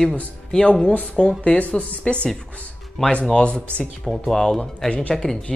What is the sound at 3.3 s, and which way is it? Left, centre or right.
Speech, left.